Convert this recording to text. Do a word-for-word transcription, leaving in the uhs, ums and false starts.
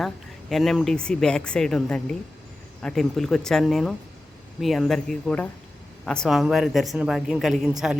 NMDC back side ఉందండి. ఆ టెంపుల్కి వచ్చాను నేను. మీ అందరికీ కూడా ఆ స్వామివారి దర్శన భాగ్యం కలిగించాలి.